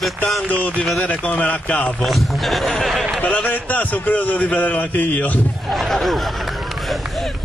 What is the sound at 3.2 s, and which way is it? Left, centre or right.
A man's voice, left.